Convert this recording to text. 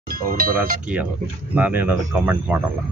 ಅವ್ರದ್ದು ರಾಜಕೀಯ ಅದು, ನಾನೇನದು ಕಾಮೆಂಟ್ ಮಾಡಲ್ಲ.